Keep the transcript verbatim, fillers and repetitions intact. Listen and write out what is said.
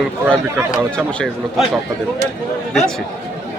ক্রয় বিক্রয় করা হচ্ছে, আমরা সেগুলো তথ্য আপনাদের দিচ্ছি।